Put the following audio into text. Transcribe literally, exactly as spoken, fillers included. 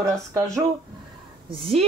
Расскажу.